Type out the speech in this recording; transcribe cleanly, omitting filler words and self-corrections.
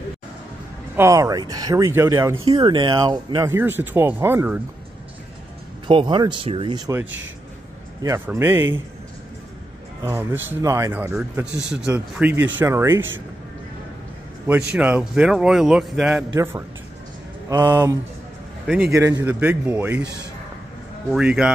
All right, here we go down here now. Now here's the 1200 series, which, yeah, for me, this is 900, but this is the previous generation, which, you know, they don't really look that different. Then you get into the big boys, where you got